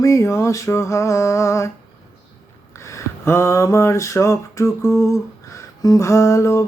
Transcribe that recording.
আমি অসহায়, আমার সবটুকু ভালো।